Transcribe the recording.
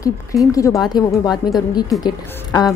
Cream की जो बात है वो मैं बाद में करूँगी, क्योंकि।